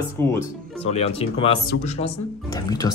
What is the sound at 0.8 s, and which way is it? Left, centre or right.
A woman's voice, left.